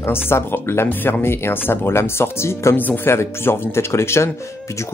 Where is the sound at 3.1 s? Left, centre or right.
Left.